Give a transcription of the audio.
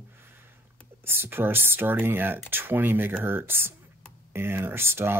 So put our starting at 20 megahertz and our stop